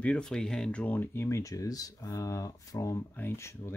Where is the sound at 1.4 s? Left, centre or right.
Left.